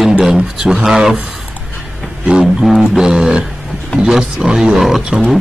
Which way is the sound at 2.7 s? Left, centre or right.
Centre.